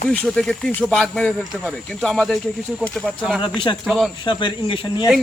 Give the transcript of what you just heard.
200 থেকে 300 বাঘ মেরে ফেলতে পারে, কিন্তু আমাদেরকে কিছু করতে পারছে না। আমরা বিষাক্ত সাপের ইঞ্জেকশন নিয়ে।